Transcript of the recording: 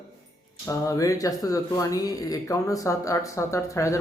वेळ जास्त जातो आणि 51 78 78 थाळ्या जर.